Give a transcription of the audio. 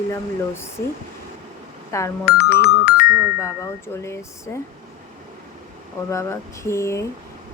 দিলাম লস্যি। তার মধ্যেই হচ্ছে ওর বাবাও চলে এসছে। ওর বাবা খেয়ে।